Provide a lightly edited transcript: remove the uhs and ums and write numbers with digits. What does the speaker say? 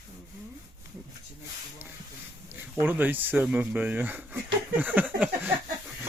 Onu da hiç sevmem ben ya.